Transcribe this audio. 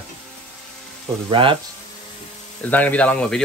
So the wraps. It's not gonna be that long of a video.